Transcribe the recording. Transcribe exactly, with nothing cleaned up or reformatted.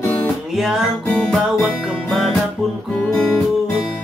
Yang ku bawa kemanapun ku.